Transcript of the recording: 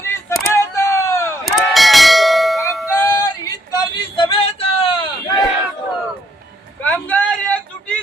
सभेचा, कामगार हितकारणी सभेचा, कामगार एकजुटी.